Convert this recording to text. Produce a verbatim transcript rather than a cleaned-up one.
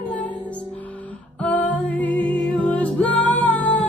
I was blind.